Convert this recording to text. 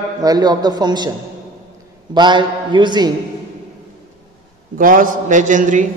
Value of the function by using Gauss-Legendre.